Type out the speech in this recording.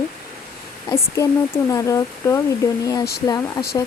আজকে নতুন আরও একটা ভিডিও নিয়ে আসলাম। আশা